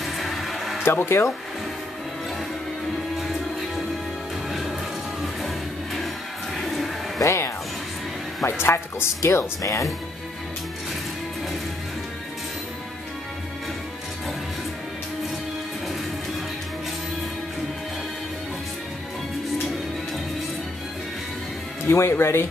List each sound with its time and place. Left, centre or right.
0.0 s a sound: centre
0.8 s speech: left
4.5 s music: centre
6.5 s a sound: centre
7.2 s music: left
8.5 s speech: left
21.8 s speech: left